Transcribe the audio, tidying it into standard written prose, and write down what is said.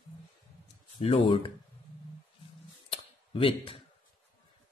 Load with.